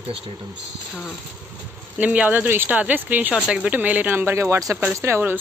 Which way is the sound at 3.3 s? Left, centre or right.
Centre.